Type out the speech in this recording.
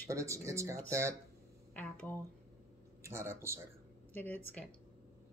But it's got that apple. Hot apple cider. It is good.